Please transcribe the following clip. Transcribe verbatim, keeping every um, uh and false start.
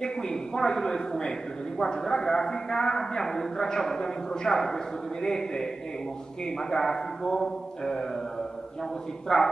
E quindi con l'aiuto del fumetto e del linguaggio della grafica abbiamo tracciato, abbiamo incrociato questo che vedete è uno schema grafico, eh, diciamo così, tra